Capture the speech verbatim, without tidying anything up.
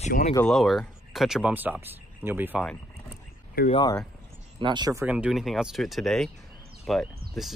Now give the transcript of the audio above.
If you wanna go lower, cut your bump stops and you'll be fine. Here we are. Not sure if we're gonna do anything else to it today, but this is